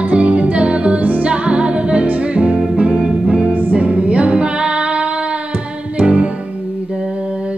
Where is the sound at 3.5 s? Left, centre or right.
Right.